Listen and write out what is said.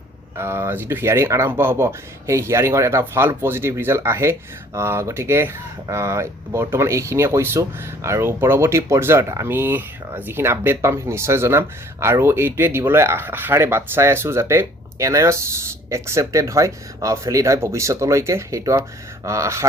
যিটো হিয়াৰিং আৰম্ভ হ'ব, সেই হিয়াৰিঙৰ এটা ভাল পজিটিভ ৰিজাল্ট আহে। গতিকে বৰ্তমান এইখিনিয়ে কৈছোঁ আৰু পৰৱৰ্তী পৰ্যায়ত আমি যিখিনি আপডেট পাম নিশ্চয় জনাম। আৰু এইটোৱে দিবলৈ আশাৰে বাট চাই আছোঁ যাতে NIOS accepted হয়, ভেলিড হয় ভৱিষ্যতলৈকে, সেইটো আশা।